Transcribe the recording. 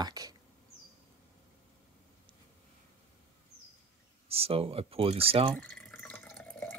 So I pour this out.